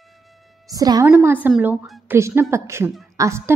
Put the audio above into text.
శ్రావణ మాసంలో కృష్ణపక్షం అష్టమి.